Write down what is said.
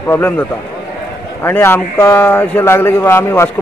Problem जाता. आनी आमकां अशें लागलें की बाबा आमी वास्को.